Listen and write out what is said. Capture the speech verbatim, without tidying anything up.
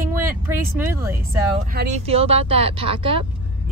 Went pretty smoothly. So how do you feel about that pack up?